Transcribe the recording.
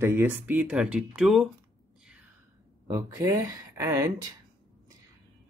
The ESP32. Okay, and